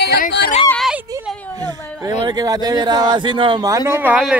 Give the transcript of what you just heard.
Corre, ay, dile, digo yo, Sí, porque va a te así nomás, no vale.